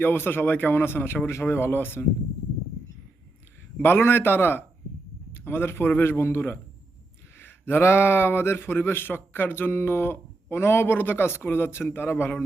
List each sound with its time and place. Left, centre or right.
0.0 s a man's voice: left
3.8 s a man's voice: left